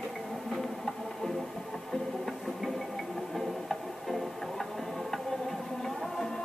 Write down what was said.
(no speech)